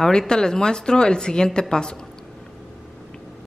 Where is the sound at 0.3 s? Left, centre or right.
Centre.